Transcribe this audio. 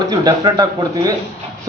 ಕೊಡ್ತೀವಿ, ಡೆಫಿನೆಟ್ ಆಗಿ ಕೊಡ್ತೀವಿ.